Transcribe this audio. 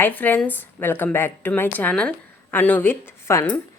Hi friends, welcome back to my channel Anu with fun.